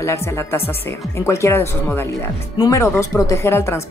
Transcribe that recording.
A la tasa cero, en cualquiera de sus modalidades. Número dos, proteger al transporte.